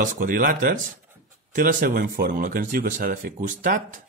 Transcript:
Els quadrilàters té la següent fórmula, que ens diu que s'ha de fer costat.